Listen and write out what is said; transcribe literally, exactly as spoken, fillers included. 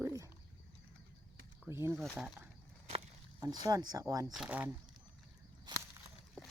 ย กูเห็นก็กะ อ่อนซ่อนสะอ่อนสะอ่อน